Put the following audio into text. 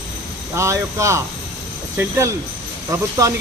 ఆ యొక్క సెంట్రల్ ప్రభుత్వానికి.